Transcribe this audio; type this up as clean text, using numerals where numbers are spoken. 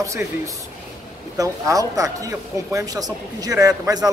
O serviço. Então, a autarquia compõe a administração pública indireta, mas a